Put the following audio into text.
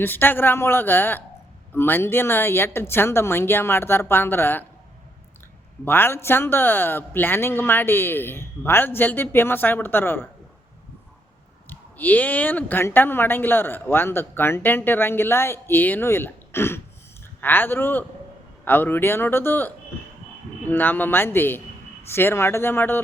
Instagram ಒಳಗೆ ಮಂದಿನ ಎಷ್ಟು ಚಂದ ಮಂಗ್ಯ ಮಾಡ್ತಾರಪ್ಪ ಅಂದ್ರೆ, ಭಾಳ ಚಂದ ಪ್ಲ್ಯಾನಿಂಗ್ ಮಾಡಿ ಭಾಳ ಜಲ್ದಿ ಫೇಮಸ್ ಆಗ್ಬಿಡ್ತಾರೆ ಅವ್ರು. ಏನು ಘಂಟಾನು ಮಾಡಂಗಿಲ್ಲ ಅವ್ರು, ಒಂದು ಕಂಟೆಂಟ್ ಇರಂಗಿಲ್ಲ, ಏನೂ ಇಲ್ಲ. ಆದರೂ ಅವ್ರ ವಿಡಿಯೋ ನೋಡೋದು, ನಮ್ಮ ಮಂದಿ ಶೇರ್ ಮಾಡೋದೇ ಮಾಡೋದು.